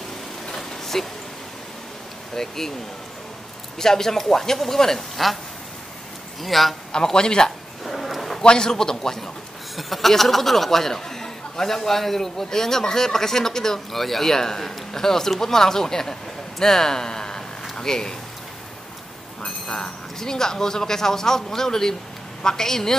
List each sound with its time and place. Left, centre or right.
0.9 s speech: centre
2.3 s speech: centre
3.7 s speech: centre
5.1 s speech: centre
6.4 s a man's voice: centre
6.9 s speech: left
7.8 s a sound: centre
8.4 s speech: left
9.8 s speech: centre
13.9 s speech: centre
20.2 s speech: centre